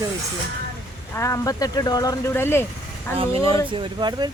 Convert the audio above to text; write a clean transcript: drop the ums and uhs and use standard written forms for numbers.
ആ $58-ന്റെ കൂടെ അല്ലേ? ആ 100 ഒരുപാട് പേര്.